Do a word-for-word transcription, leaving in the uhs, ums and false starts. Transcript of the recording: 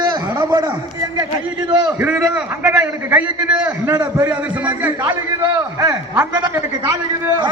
அட போடா. உனக்கு எங்க கைக்குதோ இருக்குதோ? அங்கதான் எனக்கு கைக்குது. என்னடா பெரிய அதிர்ஷ்டமா எங்க இருக்கு? காலுக்குதோ அங்கதான் எனக்கு காலுக்குது.